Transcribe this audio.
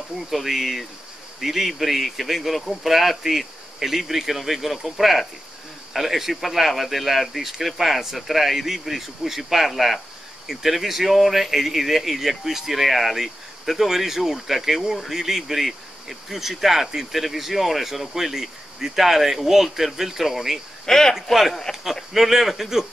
Appunto di libri che vengono comprati e libri che non vengono comprati. E si parlava della discrepanza tra i libri su cui si parla in televisione e gli acquisti reali, da dove risulta che i libri più citati in televisione sono quelli di tale Walter Veltroni, di quale non ne ha venduto.